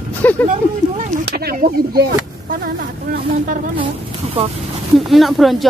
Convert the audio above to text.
Kenapa gede? Kono nak motor kono. Apa? Nak bronjo.